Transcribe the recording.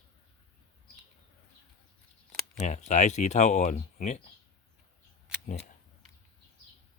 เนี่ยสายสีเทาอ่อนตรงนี้ เนี่ย